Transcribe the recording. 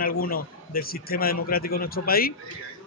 Algunos del sistema democrático de nuestro país.